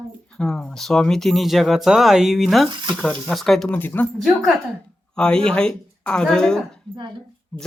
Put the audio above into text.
हा, स्वामी तिन्ही जगाचा आई विना भिकारी, असं काय तर म्हणतात ना. जेव का आता? आई हाय अगं. झालं का? झालं.